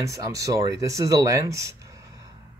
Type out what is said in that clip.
I'm sorry, this is the lens.